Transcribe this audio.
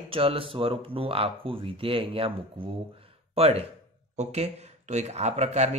ચલ સ્વરૂપનું આખું વિધેય અહીંયા મૂકવું પડે. ઓકે, તો એક આ પ્રકારની.